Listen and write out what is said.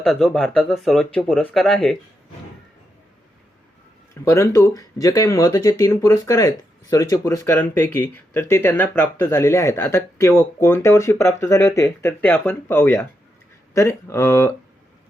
जो भारताचा सर्वोच्च पुरस्कार आहे. परंतु जे काही महत्त्वाचे तीन पुरस्कार आहेत सर्वोच्च पुरस्कारांपैकी, तर ते त्यांना प्राप्त झालेले आहेत. आता केव्हा, कोणत्या वर्षी प्राप्त झाले होते, तर ते आपण पाहूया. तर